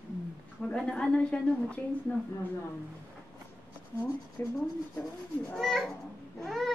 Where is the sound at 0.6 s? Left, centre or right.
Centre.